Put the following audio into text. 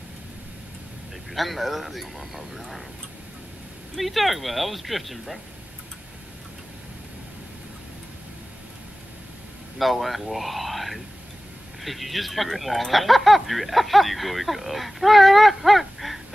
And What are you talking about? I was drifting, bro. No way. What? Did you just fucking wall ride? You're actually going up.